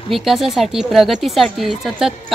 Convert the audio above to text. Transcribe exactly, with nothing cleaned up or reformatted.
विकासासाठी, प्रगतीसाठी सतत.